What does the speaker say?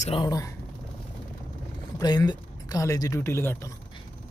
రావడం ఇప్పుడు అయింది కాలేజీ డ్యూటీలు కట్టను.